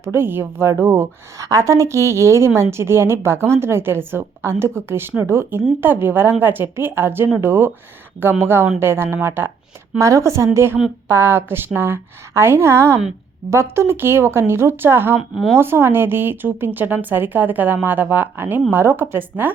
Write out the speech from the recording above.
ఇవ్వడు. అతనికి ఏది మంచిది అని భగవంతునికి తెలుసు. అందుకు కృష్ణుడు ఇంత వివరంగా చెప్పి అర్జునుడు గమ్ముగా ఉండేదన్నమాట. మరొక సందేహం కృష్ణ, అయినా భక్తునికి ఒక నిరుత్సాహం, మోసం అనేది చూపించడం సరికాదు కదా మాధవ అని మరొక ప్రశ్న.